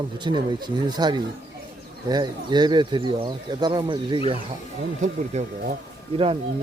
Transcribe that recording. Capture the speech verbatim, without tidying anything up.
부처님의 진사리 예배 드려 깨달음을 이루게 하는 등불이 되고, 이러한.